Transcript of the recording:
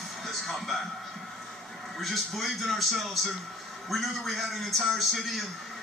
This comeback. We just believed in ourselves, and we knew that we had an entire city and